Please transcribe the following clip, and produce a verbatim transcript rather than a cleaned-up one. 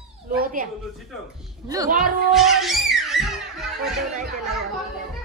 लु त्यहाँ। लु। वरुण।